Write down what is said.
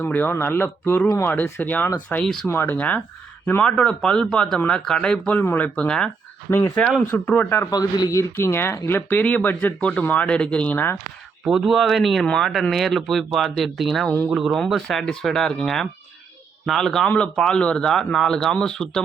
முடியும். நல்ல பெரு மாடு, சரியான சைஸ் மாடுங்க. இந்த மாட்டோட பல் பார்த்தோம்னா கடைப்பல் முளைப்புங்க. நீங்கள் சேலம் சுற்று வட்டார பகுதியில் இருக்கீங்க, இல்லை பெரிய பட்ஜெட் போட்டு மாடு எடுக்கிறீங்கன்னா, பொதுவாகவே நீங்கள் மாட்டை நேரில் போய் பார்த்து எடுத்தீங்கன்னா உங்களுக்கு ரொம்ப சாட்டிஸ்ஃபைடாக இருக்குங்க. 4 காம்பில் பால் வருதா, 4 காம்பு சுத்தம்.